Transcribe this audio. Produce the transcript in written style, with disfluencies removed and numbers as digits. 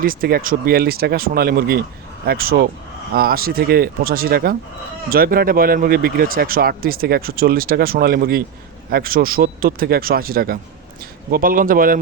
থেকে 142 টাকা, সোনালী মুরগি 180 থেকে 85 টাকা। জয়পুরহাটে ব্রয়লার মুরগি বিক্রি হচ্ছে 138 থেকে 140 টাকা, সোনালী মুরগি 170 থেকে 180 টাকা। গোপালগঞ্জে ব্রয়লার।